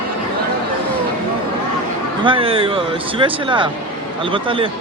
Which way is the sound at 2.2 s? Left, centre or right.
Centre.